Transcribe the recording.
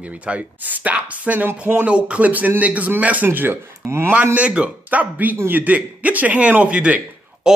Get me tight. Stop sending porno clips in niggas' messenger. My nigga, stop beating your dick. Get your hand off your dick.